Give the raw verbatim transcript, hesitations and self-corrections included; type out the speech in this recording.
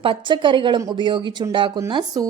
പച്ചക്കറികളും ഉപയോഗിച്ചുണ്ടാക്കുന്ന.